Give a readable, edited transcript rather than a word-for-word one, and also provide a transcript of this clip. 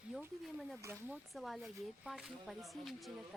యోగివేమన బ్రహ్మోత్సవాల ఏర్పాట్లు పరిశీలించిన.